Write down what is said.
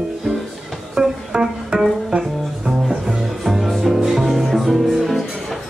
(no speech)